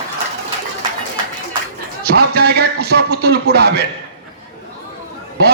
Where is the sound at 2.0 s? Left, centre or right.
Right.